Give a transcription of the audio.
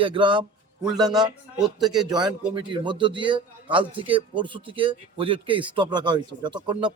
গ্রাম, কুলডাঙ্গা প্রত্যেকে জয়েন্ট কমিটির মধ্য দিয়ে কাল থেকে পরশু থেকে প্রজেক্টকে স্টপ রাখা হয়েছে, যতক্ষণ না।